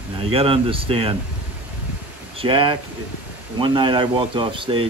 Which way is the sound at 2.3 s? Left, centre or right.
Centre.